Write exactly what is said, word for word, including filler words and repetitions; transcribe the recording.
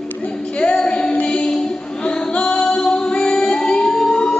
You carry me along with you.